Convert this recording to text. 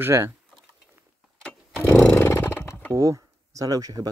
Grze. U, zalał się chyba.